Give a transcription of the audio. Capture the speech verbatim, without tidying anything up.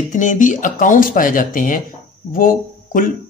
जितने भी अकाउंट्स पाए जाते हैं वो कुल।